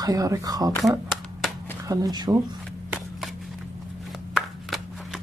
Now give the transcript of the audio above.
خيارك خاطئ. خلينا نشوف.